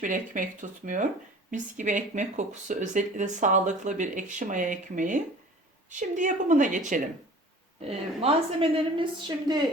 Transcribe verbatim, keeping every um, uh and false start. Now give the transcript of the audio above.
Bir ekmek tutmuyor. Mis gibi ekmek kokusu, özellikle de sağlıklı bir ekşi maya ekmeği. Şimdi yapımına geçelim. E, malzemelerimiz şimdi.